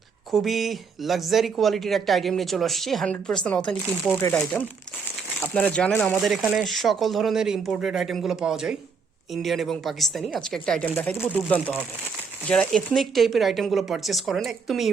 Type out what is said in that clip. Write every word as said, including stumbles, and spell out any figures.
খুবই লাক্সারি কোয়ালিটির একটা আইটেম নিয়ে চলে আসছি, hundred percent authentic imported item. আপনারা জানেন আমাদের এখানে সকল ধরনের ইম্পোর্টেড আইটেমগুলো পাওয়া যায়, ইন্ডিয়ান এবং পাকিস্তানি। আজকে একটা আইটেম দেখাই দেবো, দুর্দান্ত হবে। যারা এথনিক টাইপের আইটেমগুলো পারচেস করেন, একদমই।